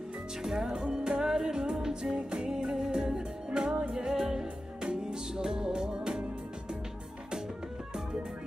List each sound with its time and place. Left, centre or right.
0.4 s music: centre